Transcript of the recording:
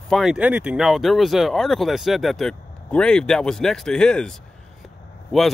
Find anything. Now, there was an article that said that the grave that was next to his was